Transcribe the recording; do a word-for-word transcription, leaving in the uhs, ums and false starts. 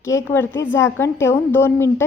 केकवरती झाकण ठेवून दोन मिनटं.